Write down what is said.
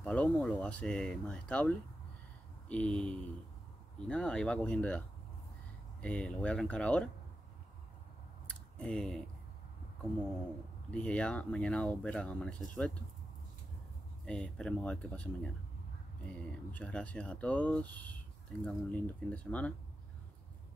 Palomo lo hace más estable y nada, ahí va cogiendo edad. Lo voy a arrancar ahora. Como dije ya, mañana va a volver a amanecer suelto. Esperemos a ver qué pasa mañana. Muchas gracias a todos. Tengan un lindo fin de semana.